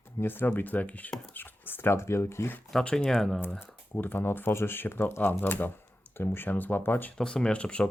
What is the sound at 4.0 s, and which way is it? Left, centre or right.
Speech, left.